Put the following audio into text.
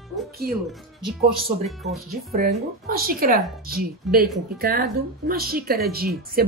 1 quilo de coxa sobrecoxa de frango, uma xícara de bacon picado, uma xícara de